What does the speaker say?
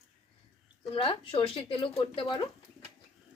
তোমরা সর্ষের তেলও করতে পারো।